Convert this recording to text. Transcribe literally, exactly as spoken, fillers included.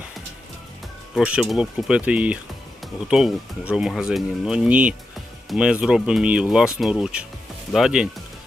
Проще було б купити її готову вже в магазині, але ні. Ми зробимо її власноруч. Да, День?